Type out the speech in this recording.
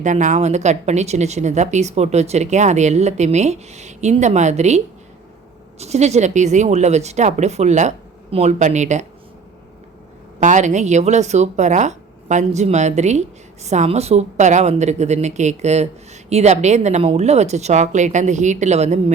தான் நான் வந்து கட் பண்ணி சின்ன சின்னதாக பீஸ் போட்டு வச்சுருக்கேன். அது எல்லாத்தையுமே இந்த மாதிரி சின்ன சின்ன பீஸையும் உள்ளே வச்சுட்டு அப்படியே ஃபுல்லாக மோல்ட் பண்ணிட்டேன். பாருங்கள் எவ்வளோ சூப்பராக பஞ்சு மாதிரி செம சூப்பராக வந்திருக்குதுன்னு கேக்கு. இது அப்படியே இந்த நம்ம உள்ளே வச்ச சாக்லேட்டை அந்த ஹீட்டில் வந்து.